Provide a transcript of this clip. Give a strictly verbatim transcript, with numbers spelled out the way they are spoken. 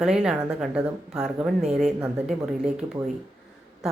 അടുക്കളയിലാണെന്ന് കണ്ടതും ഭാർഗവൻ നേരെ നന്ദന്റെ മുറിയിലേക്ക് പോയി.